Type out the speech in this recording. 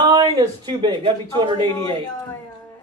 9 is too big. That'd be 288.